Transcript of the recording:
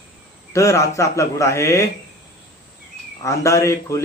तर आजचा आपला घोडा आहे अंधारे खोले.